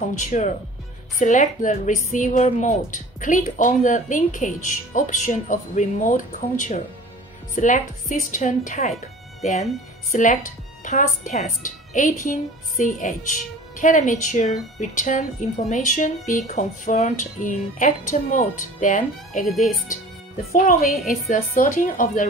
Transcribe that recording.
Control. Select the receiver mode. Click on the linkage option of remote control. Select system type, then select PASS test 18CH. Telemetry return information be confirmed in act mode, then exit. The following is the setting of the